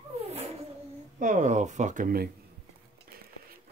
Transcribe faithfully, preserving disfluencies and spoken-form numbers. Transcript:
Oh, fucking me.